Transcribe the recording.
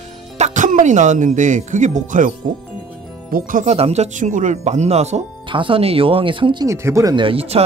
딱 한 마리 나왔는데 그게 모카였고, 모카가 남자친구를 만나서 다산의 여왕의 상징이 돼버렸네요. 2차.